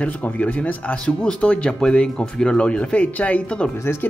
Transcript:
Hacer sus configuraciones a su gusto, ya pueden configurar la hora y la fecha y todo lo que ustedes quieran.